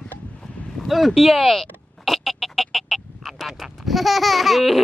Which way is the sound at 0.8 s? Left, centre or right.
Centre.